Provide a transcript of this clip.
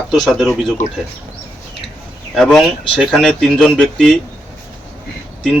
আত্মসাতের অভিযোগ ওঠে এবং সেখানে তিনজন ব্যক্তি, তিন।